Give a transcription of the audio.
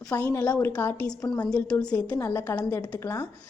ஃபைனலாக ஒரு 1/4 டீஸ்பூன் மஞ்சள் தூள் சேர்த்து நல்லா கலந்து எடுத்துக்கலாம்.